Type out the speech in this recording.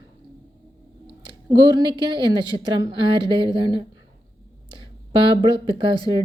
ഗുർണിക്ക എന്ന ചിത്രം ആരുടേതാണ്? പാബ്ലോ പിക്കാസോയുടെ.